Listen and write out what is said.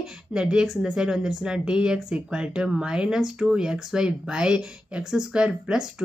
இந்த dx இந்த side வந்துருச்சுன்னா dx equal to minus 2xy by x square plus 2.